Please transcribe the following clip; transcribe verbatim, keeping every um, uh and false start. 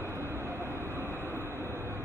(no speech)